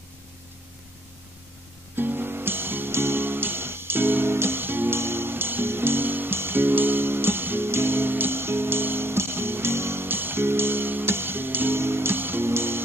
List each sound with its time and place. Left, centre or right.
2.0 s music: right